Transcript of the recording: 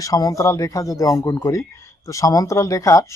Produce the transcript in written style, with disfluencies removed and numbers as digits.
সমান্তরাল রেখা যদি অঙ্কন করি, তো সমান্তরাল রেখার